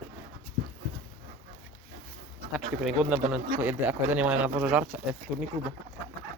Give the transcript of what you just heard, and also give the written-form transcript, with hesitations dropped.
Kaczki pewnie głodne, bo one tylko jako jedynie mają na dworze żarcia, w kurniku, bo